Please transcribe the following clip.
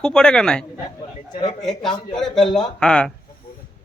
પડે કે નહીં? એક કામ કરે પહેલા. હા.